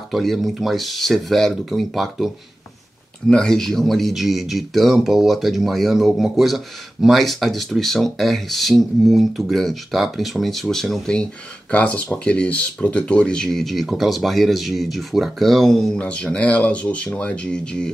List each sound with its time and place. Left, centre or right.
0.1 s speech: centre